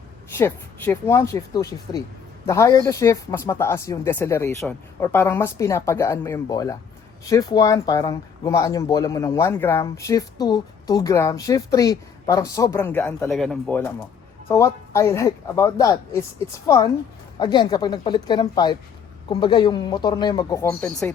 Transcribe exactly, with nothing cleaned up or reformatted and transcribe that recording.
Shift. Shift one, shift two, shift three. The higher the shift, mas mataas yung deceleration or parang mas pinapagaan mo yung bola. Shift one, parang gumaan yung bola mo ng one gram. Shift two, two gram. Shift three, parang sobrang gaan talaga ng bola mo. So what I like about that is it's fun. Again, kapag nagpalit ka ng pipe, kumbaga yung motor na yung magko-compensate.